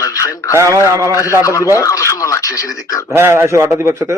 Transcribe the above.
হ্যাঁ, আমার সাথে আড্ডা দিবা। কত সুন্দর লাগছে সেটা দেখতে। হ্যাঁ, এসো, আড্ডা দিবা একসাথে।